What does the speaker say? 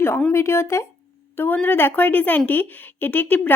Long ভিডিওতে। তো বন্ধুরা দেখো এই ডিজাইনটি, এটি একটি।